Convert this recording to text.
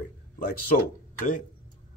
Like so, see?